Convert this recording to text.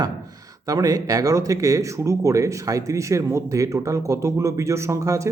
তার মানে 11 থেকে শুরু করে 37-এর মধ্যে টোটাল কতগুলো বিজোড় সংখ্যা আছে?